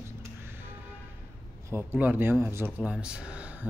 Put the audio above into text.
Xo'p, ularni ham обзор qilamiz.